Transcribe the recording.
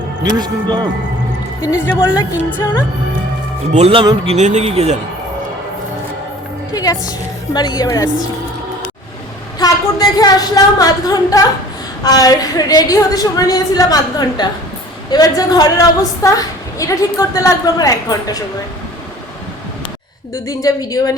জিনিস কিনতে হবে। জিনিস যে বললে কিনছে ওরা। বললাম এখন কিনে নাকি কে জানে। ঠিক আছে, বাড়ি গিয়ে আবার আসছি। ঠাকুর দেখে আসলাম আধ ঘন্টা, আর রেডি হতে সময় নিয়েছিলাম আধ ঘন্টা। এবার যে ঘরের অবস্থা, এটা ঠিক করতে লাগবে আমার 1 ঘন্টা সময়। দুদিন যা ভিডিও বানিয়ে।